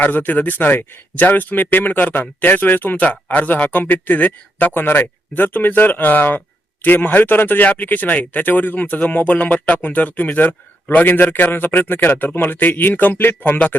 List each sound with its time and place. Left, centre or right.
0.0 s speech: left